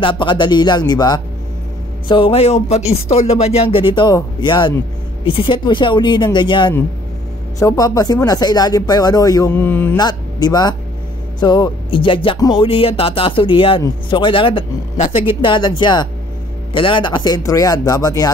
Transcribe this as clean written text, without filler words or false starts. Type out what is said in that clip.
Napakadali lang, di ba? So ngayon, pag-install naman yan ganito, yan. Isiset mo siya uli ng ganyan. So papansin mo, nasa ilalim pa yung ano, yung nut, di ba? So i-jack mo uli yan, tataas uli yan. So kailangan nasa gitna lang siya. Kailangan nakasentro yan. Dapat.